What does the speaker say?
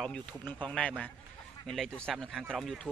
ោម YouTube នឹងផងដែរបាទមានលេខទូរស័ព្ទនៅខាងក្រោម YouTube។